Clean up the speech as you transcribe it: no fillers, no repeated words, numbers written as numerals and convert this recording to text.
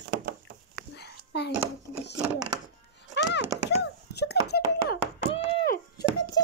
Ben bir şey yok. Aa, şu kaçırıyor. Aa, şu kaçırıyor.